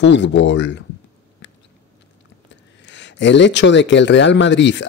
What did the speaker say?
Fútbol. El hecho de que el Real Madrid